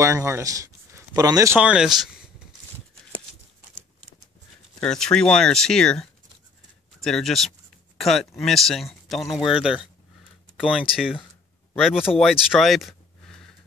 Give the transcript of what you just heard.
Wiring harness. But on this harness, there are three wires here that are just cut, missing. Don't know where they're going to. Red with a white stripe.